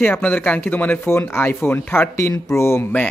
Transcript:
আপনাদের কাঙ্ক্ষিত মানের phone iPhone 13 Pro Max।